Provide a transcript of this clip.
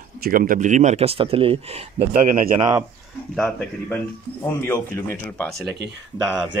چې کوم تبلیغي مرکز ته تللی، د دغه نه جناب دا تقریبا هم 1 کیلومتر فاصله کې دا ځای.